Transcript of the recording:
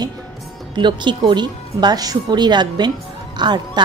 লক্ষ্মী কড়ি বা সুপরি রাখবেন। আর